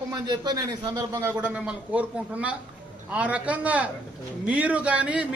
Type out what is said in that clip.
అని చెప్పి నేను ఈ సందర్భంగా కూడా మిమ్మల్ని కోరుకుంటున్నా. ఆ రకంగా మీరు కానీ.